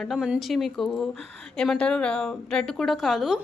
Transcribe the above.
మంచి మీకు ఏమంటారు, రెడ్ కూడా కాదు.